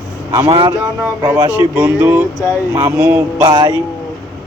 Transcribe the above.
আমার প্রবাসী বন্ধু, মামু, ভাই।